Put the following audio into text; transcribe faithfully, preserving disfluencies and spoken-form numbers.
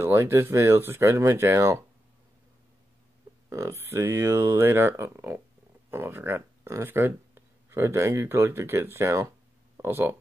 Like this video, subscribe to my channel. I'll see you later. Oh, oh, almost forgot. Subscribe, subscribe to Angry Collector Kids channel also.